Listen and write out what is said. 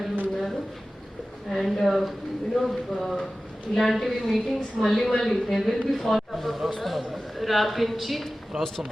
ఉన్నారు. అండ్ ఇలాంటివి మీటింగ్స్ మళ్ళీ మళ్ళీ they will be follow రాపించి. రాస్తున్నా.